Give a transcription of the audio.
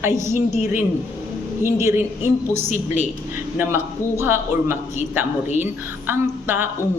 Ay hindi rin imposible na makuha or makita mo rin ang taong